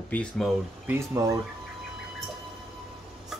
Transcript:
Beast mode. Beast mode.